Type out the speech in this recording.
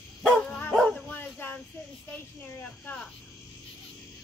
How about the one that's sitting stationary up top?